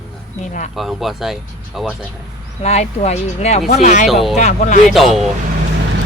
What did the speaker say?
นี่ล่ะ พอของบ่ใส่เขาว่าใส่ให้ หลายตัวอีกแล้ว มี บ่หลายดอกจ้าบ่หลาย สี่โต